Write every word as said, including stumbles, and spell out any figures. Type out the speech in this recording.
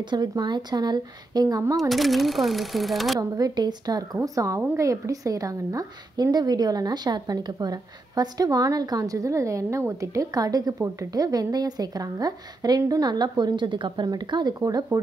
With my channel. எங்கள் அம்மா வந்து மீன் குழம்பு செஞ்சாங்கன்னா ரொம்பவே டேஸ்ட்டாக இருக்கும். ஸோ அவங்க எப்படி செய்கிறாங்கன்னா இந்த வீடியோவில் நான் ஷேர் பண்ணிக்க போகிறேன். ஃபஸ்ட்டு வானல் காஞ்சதில் அதில் எண்ணெய் ஊற்றிட்டு கடுகு போட்டுட்டு வெந்தயம் சேர்க்குறாங்க. ரெண்டும் நல்லா பொரிஞ்சதுக்கு அப்புறமேட்டுக்கு அது கூட பொடி.